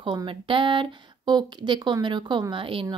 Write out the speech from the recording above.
Kommer där och det kommer att komma inom.